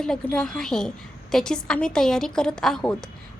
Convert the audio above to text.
लग्न आहे, त्याचीच आम्ही तयारी करत आहोत.